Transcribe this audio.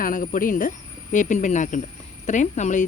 ചാണകപ്പൊടിയുണ്ട്, വേപ്പിൻ പിണ്ണാക്കുണ്ട്. ഇത്രയും നമ്മൾ ഈ